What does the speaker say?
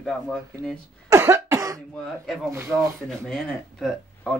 About working this. In work, everyone was laughing at me, innit? But I